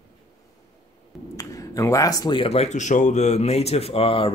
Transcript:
And lastly, I'd like to show the native